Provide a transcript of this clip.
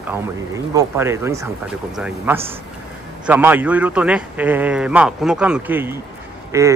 青森レインボーパレードに参加でございます。さあ、まあいろいろとね、まあこの間の経緯、